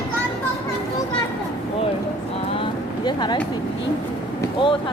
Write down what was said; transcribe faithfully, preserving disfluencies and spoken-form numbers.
깜빡 뭘? 아, 이제 잘할 수 있니? 어, 잘.